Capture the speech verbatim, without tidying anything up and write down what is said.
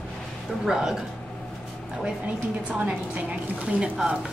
The rug. That way if anything gets on anything, I can clean it up.